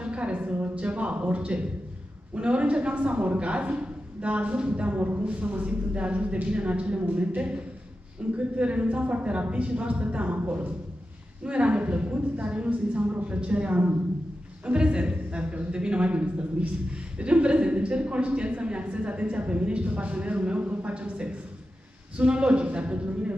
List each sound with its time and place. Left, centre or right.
0.0 s a woman's voice: right
11.4 s a woman's voice: right